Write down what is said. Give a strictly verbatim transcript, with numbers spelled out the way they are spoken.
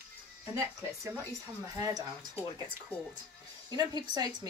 A necklace. See, I'm not used to having my hair down at all, it gets caught. You know, people say to me,